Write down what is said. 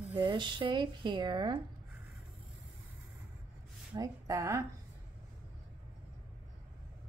This shape here, like that.